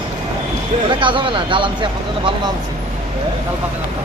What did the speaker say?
ওটা কাজ হবে না, ডাল আনছি আপনার জন্য, ভালো না আনছি, ডাল পাবেন আপনার।